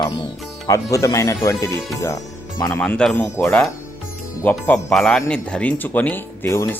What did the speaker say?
అద్భుతమైనటువంటి రీతిగా మనమందరము కూడా గొప్ప బలాన్ని ధరించుకొని దేవుని.